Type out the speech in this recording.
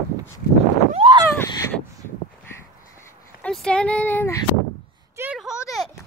I'm standing in the... Dude, hold it.